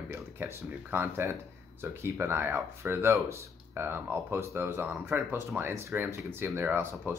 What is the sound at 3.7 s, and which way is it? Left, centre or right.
Speech, right.